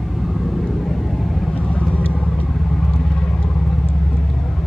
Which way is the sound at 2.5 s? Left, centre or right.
Centre.